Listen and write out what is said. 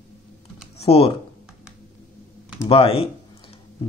4 by.